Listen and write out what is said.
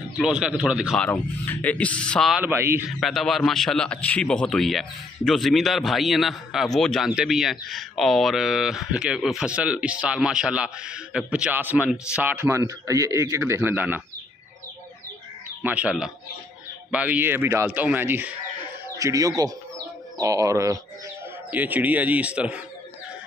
Close करके थोड़ा दिखा रहा हूँ। इस साल भाई पैदावार माशाल्लाह अच्छी बहुत हुई है। जो ज़मींदार भाई हैं ना, वो जानते भी हैं और कि फसल इस साल माशाल्लाह 50 मन, 60 मन। ये एक एक देख लें दाना माशाल्लाह। बाकी ये अभी डालता हूँ मैं जी चिड़ियों को, और ये चिड़ी है जी इस तरफ।